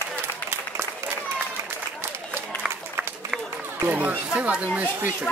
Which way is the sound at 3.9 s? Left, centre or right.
Right.